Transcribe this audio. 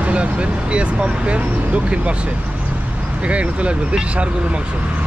চলে আসবেন টিএস পাম্পের দক্ষিণ পাশে, এখানে চলে আসবেন দেশি ষাঁড় গরুর মাংস।